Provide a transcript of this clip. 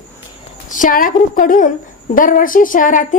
शाळा ग्रुपकडून दरवर्षी शहरातील.